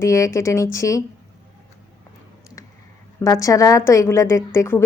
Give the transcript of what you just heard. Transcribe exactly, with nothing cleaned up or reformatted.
দিয়ে কেটে নিচ্ছি। বাচ্চারা তো এগুলা দেখতে খুবই।